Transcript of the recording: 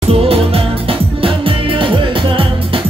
Sola, da media vuelta.